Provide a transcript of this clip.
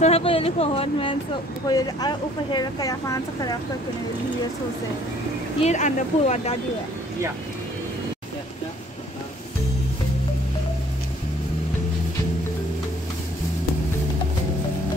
Zo hebben jullie gehoord, mensen, voor jullie alle over heerlijke Javaanse gerechten kunnen jullie hier zo zijn. Hier aan de Purwodadi. Ja. Ja.